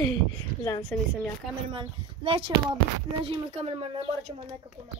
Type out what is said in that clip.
Znam se, nisam ja kamerman. Nećemo imati kamermana, morat ćemo nekako.